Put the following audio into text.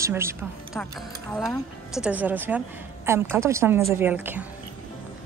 Przymierzyć, tak, ale co to jest za rozmiar? MK, to będzie na mnie za wielkie.